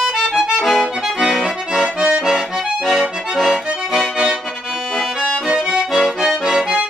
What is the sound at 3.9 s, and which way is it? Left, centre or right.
Accordion, centre.